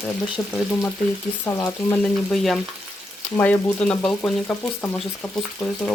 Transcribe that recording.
Треба ще придумати якийсь салат. У мене ніби є. Має бути на балконі капуста, може, з капусткою зроблю.